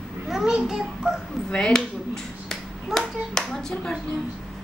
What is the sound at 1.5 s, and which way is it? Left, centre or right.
Speech, centre.